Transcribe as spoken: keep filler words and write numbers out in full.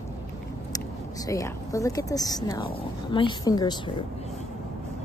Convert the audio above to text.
So yeah, but look at the snow. My fingers hurt.